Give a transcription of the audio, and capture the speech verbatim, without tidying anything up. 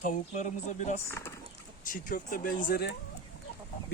Tavuklarımıza biraz çiğ köfte benzeri.